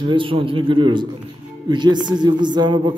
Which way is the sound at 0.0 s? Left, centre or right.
Centre.